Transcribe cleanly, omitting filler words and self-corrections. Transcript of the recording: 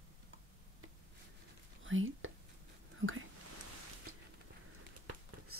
Light. Okay.